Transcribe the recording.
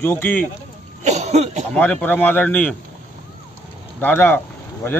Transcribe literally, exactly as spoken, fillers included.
जो कि हमारे परम आदरणीय दादा।